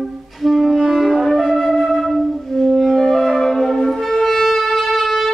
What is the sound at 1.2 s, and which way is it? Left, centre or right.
Flute, centre.